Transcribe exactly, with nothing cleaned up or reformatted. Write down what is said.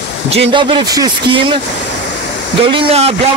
Dzień dobry wszystkim. Dolina Biała.